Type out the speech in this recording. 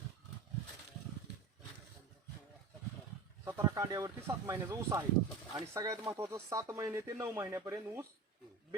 17 कांड्यावरती 7 महिन्याचा ऊस आहे. आणि सगळ्यात महत्वाचं, 7 महिने ते 9 महिन्यापर्यंत ऊस.